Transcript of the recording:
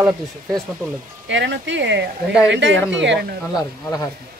Piece face மட்டும் உள்ளது. 2200 ரூபா. நல்லா இருக்கும், அழகா இருக்கும்.